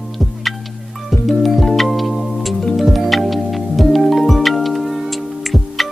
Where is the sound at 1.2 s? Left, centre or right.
Centre.